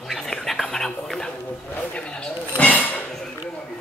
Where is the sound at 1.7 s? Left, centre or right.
Left.